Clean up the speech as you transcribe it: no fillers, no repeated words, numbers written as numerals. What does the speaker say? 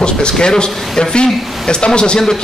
Pesqueros, en fin, estamos haciendo